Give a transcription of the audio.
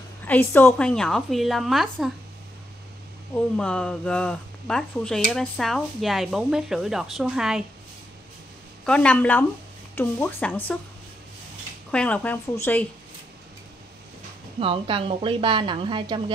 ISO khoan nhỏ Villamax UMG bát Fuji FS6, dài 4,5 m, đọt số 2. Có 5 lóng, Trung Quốc sản xuất. Khoan là khoan Fuji. Ngọn cần 1 ly 3, nặng 200g.